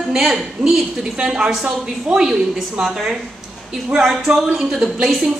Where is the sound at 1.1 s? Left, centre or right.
Centre.